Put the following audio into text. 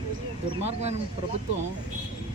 దుర్మార్గమైన ప్రభుత్వం.